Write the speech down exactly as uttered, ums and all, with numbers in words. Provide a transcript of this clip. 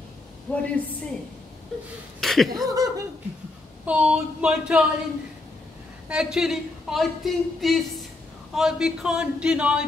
What do you say? Oh, my darling. Actually, I think this, I we can't deny.